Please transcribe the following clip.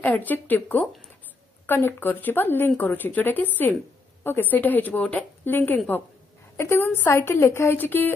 Adjective କୁ connect କରୁଛି ବା ଲିଙ୍କ କରୁଛି, ଯୋଉଟା କି ସିମ୍। ଓକେ, ସେଇଟା ହେଇଯିବ ଗୋଟେ ଲିଙ୍କିଂ ଭର୍ବ। ଏଠି ଦେଖନ୍ତୁ, ସାଇଡରେ ଲେଖା ହେଇଛି କି।